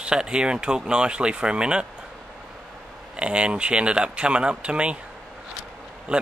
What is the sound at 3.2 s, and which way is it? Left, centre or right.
Speech, centre.